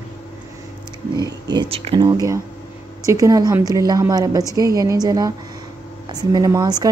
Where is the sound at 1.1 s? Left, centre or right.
Centre.